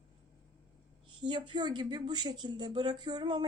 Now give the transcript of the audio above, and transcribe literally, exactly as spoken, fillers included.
Yapıyor gibi bu şekilde bırakıyorum ama.